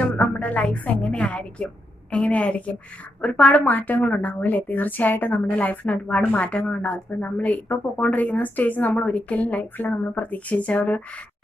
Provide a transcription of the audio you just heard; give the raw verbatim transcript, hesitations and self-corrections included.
നമ്മുടെ ലൈഫ് എങ്ങനെയായിരിക്കും എങ്ങനെയായിരിക്കും ഒരുപാട് മാറ്റങ്ങളുണ്ടാവും അല്ലേ? തീർച്ചയായിട്ടും നമ്മുടെ ലൈഫിന് ഒരുപാട് മാറ്റങ്ങളുണ്ടാവും. ഇപ്പം നമ്മൾ ഇപ്പോൾ പോയിക്കൊണ്ടിരിക്കുന്ന സ്റ്റേജ് നമ്മൾ ഒരിക്കലും ലൈഫിൽ നമ്മൾ പ്രതീക്ഷിച്ച ഒരു.